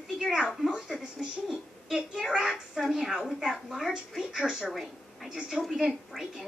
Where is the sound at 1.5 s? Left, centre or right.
Centre.